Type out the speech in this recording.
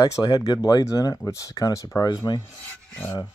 Actually had good blades in it, which kind of surprised me.